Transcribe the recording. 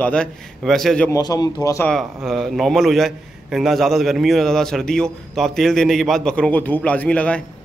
ज़्यादा है। वैसे जब मौसम थोड़ा सा नॉर्मल हो जाए, ना ज़्यादा गर्मी हो ना ज़्यादा सर्दी हो, तो आप तेल देने के बाद बकरों को धूप लाजमी लगाएँ।